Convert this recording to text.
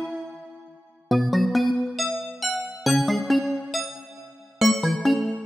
(no speech)